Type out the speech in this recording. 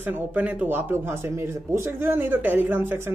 Open है, तो आप लोग वहां से मेरे से पूछ सकते हो, नहीं तो टेलीग्राम सेक्शन।